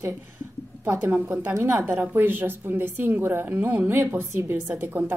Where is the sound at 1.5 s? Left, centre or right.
Right.